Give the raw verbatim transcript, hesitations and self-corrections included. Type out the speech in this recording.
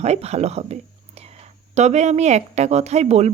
হয় ভালো হবে। তবে আমি একটা কথাই বলব।